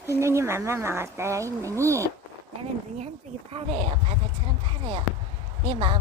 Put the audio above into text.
흰눈이 맘마 먹었어요, 흰눈이. 나는 눈이 한쪽이 파래요. 바다처럼 파래요. 내 마음.